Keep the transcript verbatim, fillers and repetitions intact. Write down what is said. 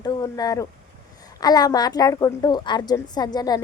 ఉన్నారు. అలా మాట్లాడుకుంటూ అర్జున్ సంజనని.